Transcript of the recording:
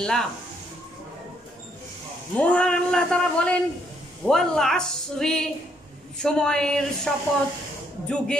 মহান আল্লাহ তাআলা বলেন, ওয়াল আসরি, সময়ের শপথ, যুগে।